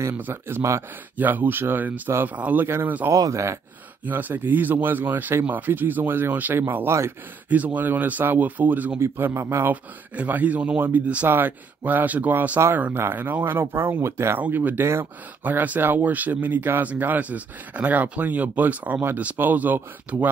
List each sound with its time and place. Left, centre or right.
0.3 s a man's voice: right
1.1 s speech: right
2.6 s speech: right
3.1 s a man's voice: right
4.0 s speech: right
9.0 s a man's voice: right
9.7 s a man's voice: right
14.4 s speech: right